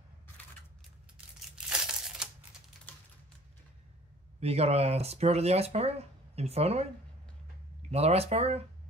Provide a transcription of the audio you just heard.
We got a Spirit of the Ice Barrier, Infernoid, another Ice Barrier.